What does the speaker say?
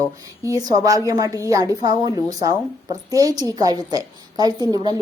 ഈ സ്വാഭാവികമായിട്ട് ഈ അടിഭാഗവും ലൂസാവും. പ്രത്യേകിച്ച് ഈ കഴുത്തിന്റെ ഇവിടെ.